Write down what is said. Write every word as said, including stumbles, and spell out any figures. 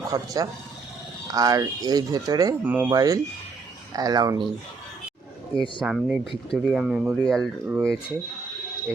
খরচা। আর এই ভেতরে মোবাইল অ্যালাউ নেই। এর সামনে ভিক্টোরিয়া মেমোরিয়াল রয়েছে।